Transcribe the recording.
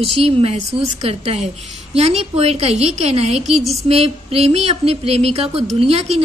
खुशी महसूस करता है। यानी पोएट का ये कहना है कि जिसमें प्रेमी अपने प्रेमिका को दुनिया की।